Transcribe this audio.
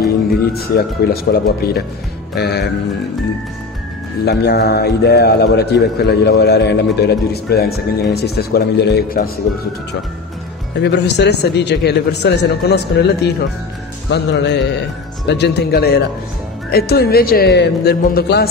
Indirizzi a cui la scuola può aprire. La mia idea lavorativa è quella di lavorare nell'ambito della giurisprudenza, quindi non esiste scuola migliore del classico per tutto ciò. La mia professoressa dice che le persone, se non conoscono il latino, mandano la gente in galera. E tu invece del mondo classico?